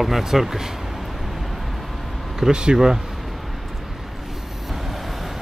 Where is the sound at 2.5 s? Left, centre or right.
Right.